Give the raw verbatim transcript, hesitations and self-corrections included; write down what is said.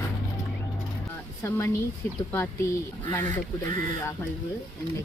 செம்மணி சித்துப்பாத்தி மனித புதைகுழி அகழ்வு. இன்றைக்கு.